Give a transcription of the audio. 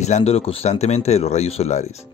Aislándolo constantemente de los rayos solares.